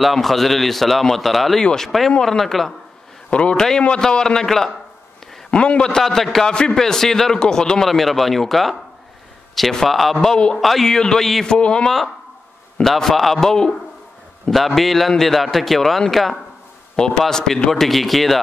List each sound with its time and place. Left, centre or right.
0.0 s a man's voice: centre
3.3 s a man's voice: left
5.5 s a man's voice: left
6.0 s a man's voice: centre
10.2 s a man's voice: centre
10.6 s a man's voice: centre
11.5 s a man's voice: centre
12.8 s a man's voice: centre
14.8 s a man's voice: centre